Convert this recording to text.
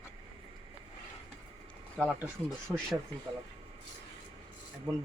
কালারটা সুন্দর, সর্ষের ফুল কালার, একদম।